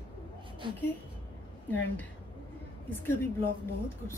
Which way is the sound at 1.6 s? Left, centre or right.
Centre.